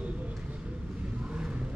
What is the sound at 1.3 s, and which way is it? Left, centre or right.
Vehicle, right.